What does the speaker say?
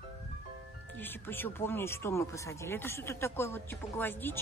Если бы еще помнить, что мы посадили. Это что-то такое вот типа гвоздички.